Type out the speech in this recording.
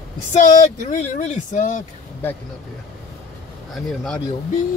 They suck. They really, really suck. I'm backing up here. I need an audio. Beep.